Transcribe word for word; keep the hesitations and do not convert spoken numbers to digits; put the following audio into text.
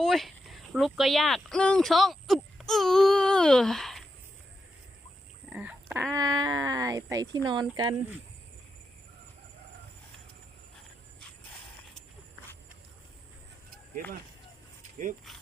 อุ้ยลุกก็ยากหนึ่งสองอึบอือ อ่ะไป ไปที่นอนกัน เก็บมา เก็บ